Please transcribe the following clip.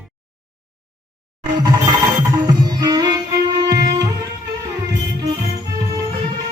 (no speech)